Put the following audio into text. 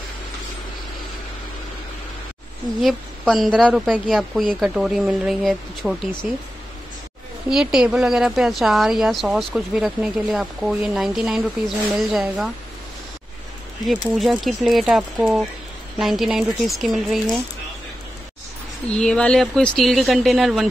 ये 15 रुपए की आपको ये कटोरी मिल रही है छोटी सी। ये टेबल वगैरह पे अचार या सॉस कुछ भी रखने के लिए आपको ये 99 रुपीज़ में मिल जाएगा। ये पूजा की प्लेट आपको 99 रुपीज़ की मिल रही है। ये वाले आपको स्टील के कंटेनर वन।